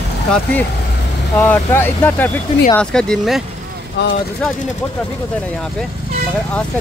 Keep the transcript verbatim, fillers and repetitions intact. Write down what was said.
काफ़ी इतना ट्रैफिक तो नहीं है आज का दिन में, आ, दूसरा दिन में बहुत ट्रैफिक होता है ना यहाँ पे, मगर आज का।